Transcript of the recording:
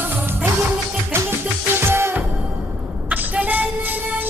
தையலுக்கு கையை தூக்குவ. அக்கட.